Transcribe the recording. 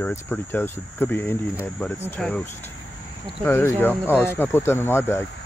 It's pretty toasted. Could be an Indian head, but it's toast. We'll put these all in the bag. Oh, there you go. Oh, I was going to put them in my bag.